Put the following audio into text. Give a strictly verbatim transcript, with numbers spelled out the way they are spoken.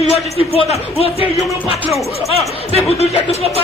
E hoje se foda, você e o meu patrão. Ah, mesmo do jeito que eu